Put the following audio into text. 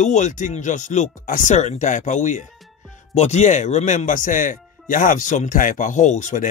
The whole thing just look a certain type of way. But yeah, remember say you have some type of house where